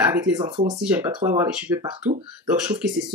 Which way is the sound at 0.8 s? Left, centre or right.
Centre.